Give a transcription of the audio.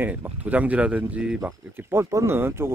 막 도장지라든지 막 이렇게 뻗는 쪽으로.